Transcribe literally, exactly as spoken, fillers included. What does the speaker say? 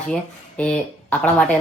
છીએ એ આપણા માટે.